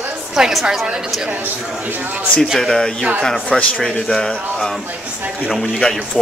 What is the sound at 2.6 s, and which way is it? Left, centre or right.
A man's voice, centre.